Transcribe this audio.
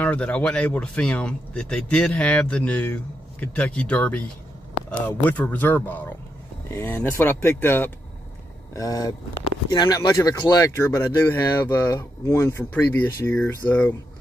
That I wasn't able to film, that they did have the new Kentucky Derby Woodford Reserve bottle. And that's what I picked up. You know, I'm not much of a collector, but I do have one from previous years. So.